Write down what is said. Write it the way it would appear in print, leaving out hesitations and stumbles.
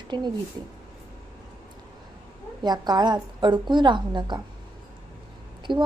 दृष्टीने घेते. या काळात अडकून राहू नका किंवा.